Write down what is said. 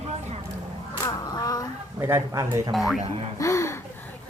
อ๋อ ไม่ได้ทุกอันเลยทำไงล่ะ